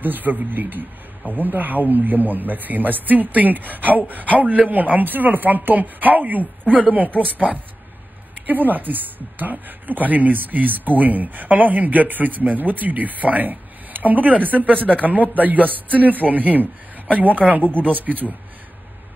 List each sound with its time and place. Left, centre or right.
0.0 s a woman's voice: right
8.4 s a woman's voice: right